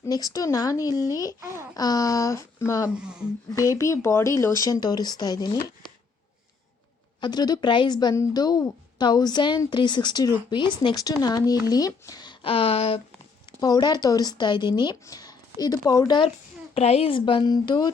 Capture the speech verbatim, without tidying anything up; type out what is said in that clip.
Next ನಾನಿಲ್ಲಿ baby body lotion ತೋರಿಸ್ತಾ ಇದ್ದೀನಿ. ಅದರದ್ದು ಪ್ರೈಸ್ ಬಂದು thousand three sixty rupees. Next ನಾನಿಲ್ಲಿ ಪೌಡರ್ ತೋರಿಸ್ತಾ ಇದ್ದೀನಿ. ಇದು ಪೌಡರ್ ಪ್ರೈಸ್ ಬಂದು.